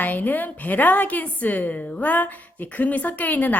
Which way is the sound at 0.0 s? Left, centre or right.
Left.